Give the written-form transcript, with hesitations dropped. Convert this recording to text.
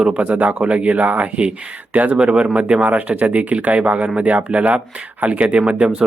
स्वरूपाचा दाखवला गेला आहे. त्याचबरोबर मध्य महाराष्ट्राच्या देखील काही भागांमध्ये आपल्याला हलक्या ते मध्यम.